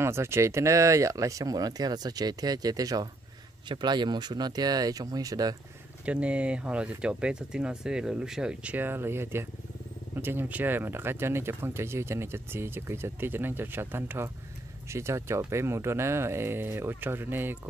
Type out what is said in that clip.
Mà sao chế thế nữa dạ lấy xong một nó thế là sao chế thế chế thế rồi chấp lại giờ một số nó thế ấy trong phong sự đời cho nên họ là chỗ bé thôi nó sẽ là lúc sau chia lấy hết tiền nó chơi nhung chia mà đặt cái cho nên cho phong cho dư cho nên cho gì cho cứ cho tí cho nên cho trả tan thôi chỉ cho chỗ bé một đôi nữa ở cho rồi này.